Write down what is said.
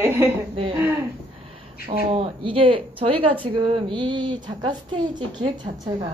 네. 이게 저희가 지금 이 작가 스테이지 기획 자체가